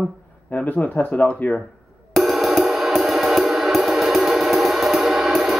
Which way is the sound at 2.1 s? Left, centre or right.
Centre.